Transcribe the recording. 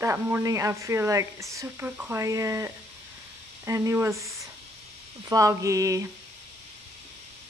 That morning I feel like super quiet and it was foggy.